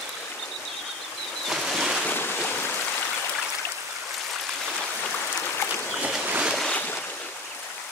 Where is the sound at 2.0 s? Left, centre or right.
Left.